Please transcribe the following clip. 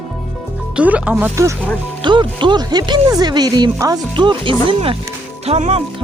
Dur ama dur. Dur dur. Hepinize vereyim. Az dur, izin ver. Tamam.